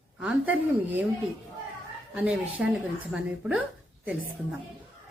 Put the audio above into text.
ఆంతర్యం ఏమిటి అనే విషయాన్ని గురించి మనం ఇప్పుడు తెలుసుకుందాం.